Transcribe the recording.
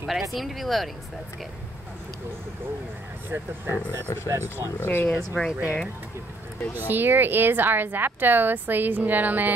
But I seem to be loading, so that's good. Here he is right there. Here is our Zapdos, ladies and gentlemen.